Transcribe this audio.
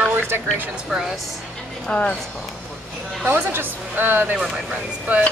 Wars decorations for us. Oh, that's cool. That wasn't just, they were my friends, but.